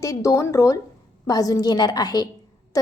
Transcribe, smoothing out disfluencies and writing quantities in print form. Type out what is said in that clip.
ते 2 रोल भाजून घेणार आहे.